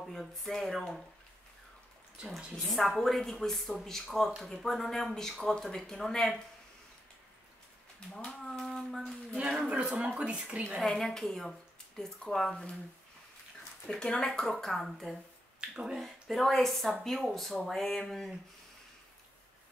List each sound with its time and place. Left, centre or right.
0.1 s speech: centre
2.7 s speech: centre
8.3 s speech: centre
9.7 s speech: right
10.8 s speech: centre
13.8 s speech: centre
15.7 s speech: centre
16.0 s speech: centre